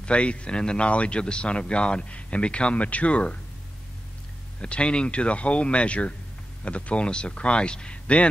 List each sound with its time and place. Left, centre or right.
0.0 s speech: left
4.6 s speech: left